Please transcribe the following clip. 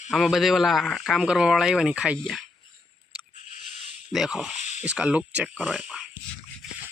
આમાં બધે ઓલા કામ કરવા વાળા આવ્યા ને ખાઈ ગયા. દેખો, इसका લુક ચેક કરો એકવાર.